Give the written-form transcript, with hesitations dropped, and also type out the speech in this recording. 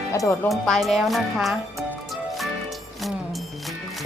กระโดดลงไปแล้วนะคะ